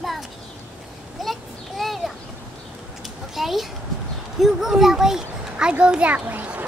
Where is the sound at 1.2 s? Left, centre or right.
Centre.